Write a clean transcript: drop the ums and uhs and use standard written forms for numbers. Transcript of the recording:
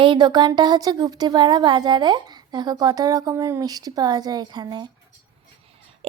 এই দোকানটা হচ্ছে গুপ্তিপাড়া বাজারে। দেখো কত রকমের মিষ্টি পাওয়া যায় এখানে।